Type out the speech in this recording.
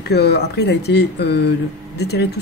Donc, après, il a été déterré tout.